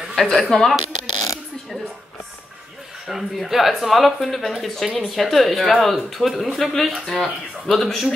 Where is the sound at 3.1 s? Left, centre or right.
Centre.